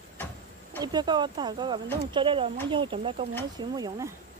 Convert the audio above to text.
Ít biết có ta có gặp mình đâu chơi đây là mới vô chậm đây công mới xíu mua giống nè.